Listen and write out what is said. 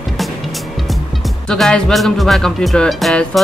So guys, welcome to my computer. As